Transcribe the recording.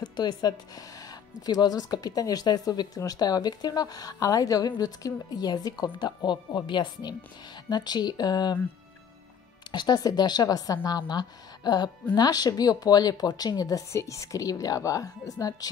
To je sad filozofsko pitanje šta je subjektivno, šta je objektivno, ali ajde ovim ljudskim jezikom da objasnim. Znači, šta se dešava sa nama? Naše biopolje počinje da se iskrivljava. Znači,